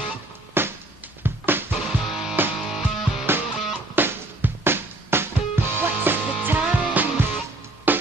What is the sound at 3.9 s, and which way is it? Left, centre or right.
Music, right.